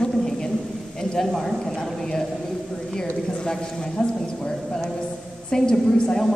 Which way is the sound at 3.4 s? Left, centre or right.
Centre.